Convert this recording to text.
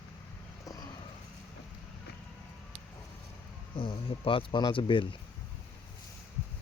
हे 5 पानाचं बेल.